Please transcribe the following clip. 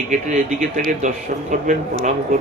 গেটের এদিকে থেকে দর্শন করবেন, প্রণাম করবেন।